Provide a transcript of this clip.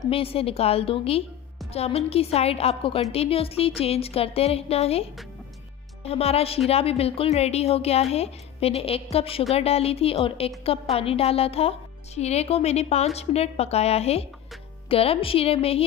मैं इसे निकाल दूंगी। जामुन की साइड आपको कंटिन्यूअसली चेंज करते रहना है। हमारा शीरा भी बिल्कुल रेडी हो गया है। मैंने 1 कप शुगर डाली थी और 1 कप पानी डाला था। शीरे को मैंने 5 मिनट पकाया है। गरम शीरे में ही।